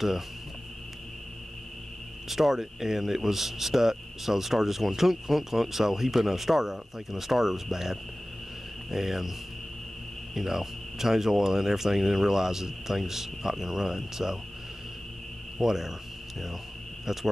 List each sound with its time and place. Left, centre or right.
2.2 s speech: centre
10.3 s speech: centre
15.5 s speech: centre
17.0 s speech: centre